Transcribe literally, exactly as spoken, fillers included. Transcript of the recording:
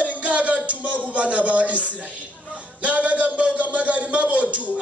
Ngaakatuma kubana ba Israyeli naakakambauka makani mabotu.